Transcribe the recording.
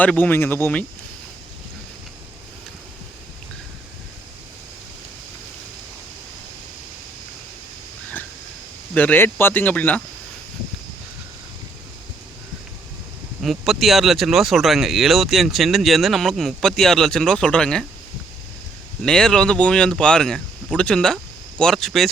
மாதிரி பூமிங்க இந்த பூமி. இந்த ரேட் பார்த்திங்க அப்படின்னா 36 லட்சம் ரூபா சொல்கிறாங்க. 75 சென்டும் சேர்ந்து நம்மளுக்கு 36 லட்சம் ரூபா சொல்கிறாங்க. நேரில் வந்து பூமியை வந்து பாருங்கள், பிடிச்சிருந்தா குறைச்சி பேசி.